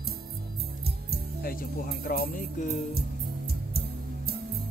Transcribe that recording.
ហើយចំពោះខាងក្រោមនេះគឺ។